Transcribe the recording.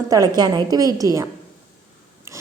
തിളയ്ക്കാനായിട്ട് wait ചെയ്യാം.